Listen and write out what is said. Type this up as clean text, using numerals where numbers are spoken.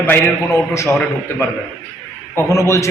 বাইরের কোনো অটো শহরে ঢুকতে পারবে না। কখনো বলছে।